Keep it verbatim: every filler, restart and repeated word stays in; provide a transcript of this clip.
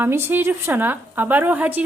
আমি সেই রূপসানা আবারও হাজির।